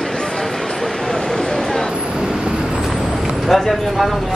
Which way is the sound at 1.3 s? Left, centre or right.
Centre.